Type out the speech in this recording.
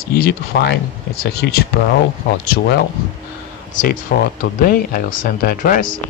Easy to find, it's a huge pearl or jewel. That's it for today. I will send the address.